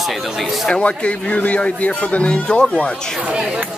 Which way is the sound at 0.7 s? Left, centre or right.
Left.